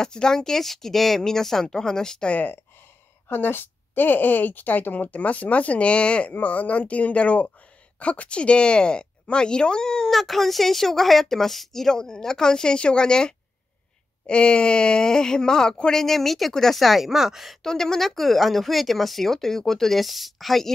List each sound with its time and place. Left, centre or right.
0.0 s a woman's voice: centre
2.3 s a woman's voice: left; by 17.6 s centre
17.6 s speech: centre